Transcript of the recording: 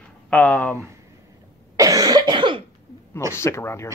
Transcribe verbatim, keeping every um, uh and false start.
Um, I'm a little sick around here.